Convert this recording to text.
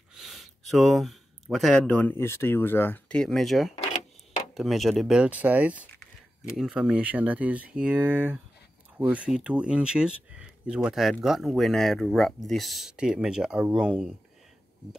So what I had done is to use a tape measure to measure the belt size. The information that is here, 4 feet 2 inches, is what I had gotten when I had wrapped this tape measure around.